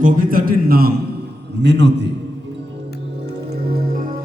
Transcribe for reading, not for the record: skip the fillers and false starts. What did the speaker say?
কবিতাটির নাম মিনতি।